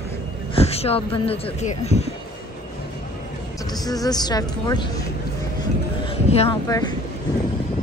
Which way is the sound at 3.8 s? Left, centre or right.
Centre.